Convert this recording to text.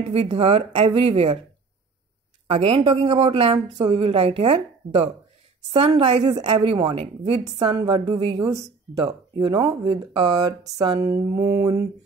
With her everywhere. Again talking about lamp, so we will write here the. Sun rises every morning. With sun, what do we use? The. You know, with earth, sun, moon.